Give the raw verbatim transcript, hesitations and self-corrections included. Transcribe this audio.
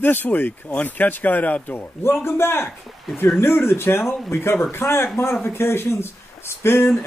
This week on Ketch Guide Outdoors. Welcome back! If you're new to the channel, we cover kayak modifications, spin